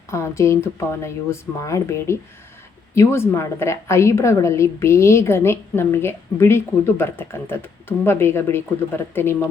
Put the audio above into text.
ಜೇನುತುಪ್ಪವನ್ನು ಯೂಸ್ ಮಾಡಬೇಡಿ. ಯೂಸ್ ಮಾಡಿದ್ರೆ ಐಬ್ರೋಗಳಲ್ಲಿ ಬೇಗನೆ ನಮಗೆ ಬಿಳಿ ಕೂದಲು ಬರ್ತಕ್ಕಂಥದ್ದು, ತುಂಬ ಬೇಗ ಬಿಳಿ ಕೂದಲು ಬರುತ್ತೆ. ನಿಮ್ಮ.